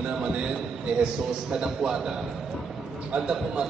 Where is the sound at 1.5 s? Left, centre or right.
Centre.